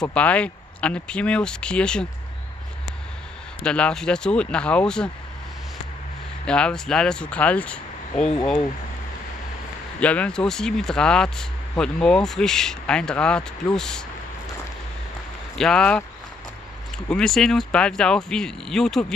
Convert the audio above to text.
Vorbei an der Pirminus-Kirche. Und dann laufe ich wieder zurück nach Hause. Ja, aber es ist leider zu kalt. Oh, oh. Ja, wir haben so 7 Grad. Heute Morgen frisch 1 Grad plus. Ja. Und wir sehen uns bald wieder auf YouTube.